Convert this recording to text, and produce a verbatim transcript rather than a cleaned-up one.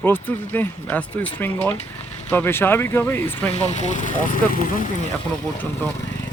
প্রস্তুতিতে ব্যস্ত ইস্টবেঙ্গল। তবে স্বাভাবিকভাবে ইস্টবেঙ্গল কোচ অস্কার ব্রুজোন তিনি এখনও পর্যন্ত।